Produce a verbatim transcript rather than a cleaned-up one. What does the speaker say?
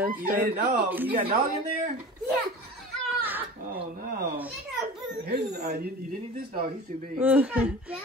You ate a dog. You got a dog in there? Yeah. Oh no. Here's uh, you, you didn't eat this dog. He's too big.